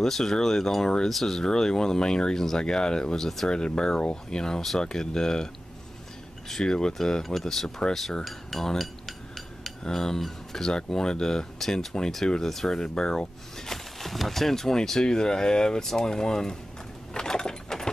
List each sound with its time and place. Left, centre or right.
0.0 s speech: centre
6.6 s speech: centre
9.6 s cutlery: centre
10.9 s speech: centre
13.9 s speech: centre
17.1 s a sound: centre